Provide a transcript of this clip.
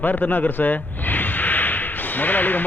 பாரு திருநாவுக்கரசு, முதலாளி ரொம்ப.